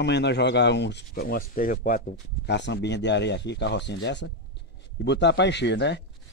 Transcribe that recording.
Amanhã nós jogar umas 3 ou 4 caçambinhas de areia aqui, carrocinha dessa, e botar para encher, né?